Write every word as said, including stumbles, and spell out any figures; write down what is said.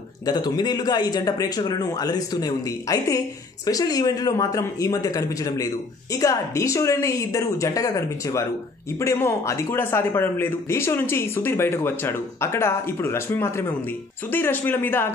గత తొమ్మిదేళ్లుగా ఈ జంట ప్రేక్షకులను అలరిస్తూనే ఉంది. అయితే స్పెషల్ ఈవెంట్లో మాత్రం ఈ మధ్య కనిపించడం లేదు. ఇక ఢీ షోలోనే ఈ ఇద్దరు జంటగా కనిపించేవారు. ఇప్పుడేమో అది కూడా సాధ్యపడడం లేదు. ఢీ షో నుంచి సుధీర్ బయటకు వచ్చాడు. అక్కడ ఇప్పుడు రష్మి మాత్రమే ఉంది. సుధీర్ రష్మిల మీద.